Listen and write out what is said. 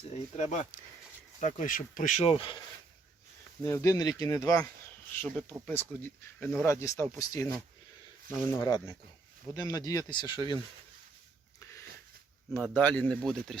І треба також, щоб пройшов не один рік і не два, щоб прописку виноград дістав постійно на винограднику. Будемо надіятися, що він надалі не буде тріскатися.